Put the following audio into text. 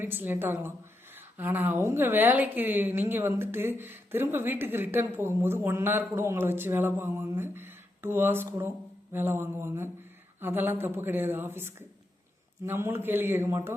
Minutes late ஆகலாம். ஆனால் அவங்க வேலைக்கு நீங்கள் வந்துட்டு திரும்ப வீட்டுக்கு ரிட்டர்ன் போகும்போது 1 ஹவர் கூட உங்களை வச்சு வேலை வாங்குவாங்க, 2 ஹவர்ஸ் கூட வேலை வாங்குவாங்க. அதெல்லாம் தப்பு கிடையாது. ஆஃபீஸ்க்கு நம்மளும் கேள்வி கேட்க மாட்டோம்.